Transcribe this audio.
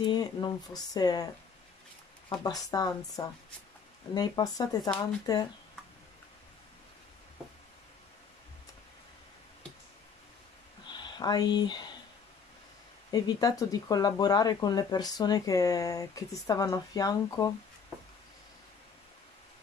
Non fosse abbastanza. Ne hai passate tante. Hai evitato di collaborare con le persone che ti stavano a fianco.